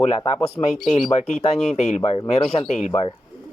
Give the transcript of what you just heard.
Pula. Tapos may tail bar. Kita nyo yung tail bar. Meron siyang tail bar.